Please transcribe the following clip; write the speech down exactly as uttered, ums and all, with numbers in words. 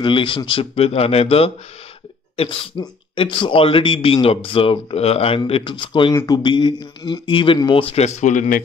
Relationship with another, it's it's already being observed, uh, and it's going to be even more stressful in next.